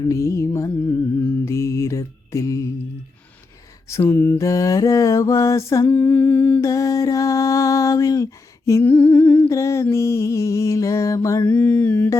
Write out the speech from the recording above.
മന്ദിരത്തിൽ സുന്ദര വസന്തരാവിൽ ഇന്ദ്രനീലമണ്ഡപത്തിൽ.